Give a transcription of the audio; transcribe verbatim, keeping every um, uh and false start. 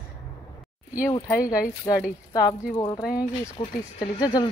ये उठाई गाइस गाड़ी, साहब जी बोल रहे हैं कि स्कूटी से चली जा जल्दी।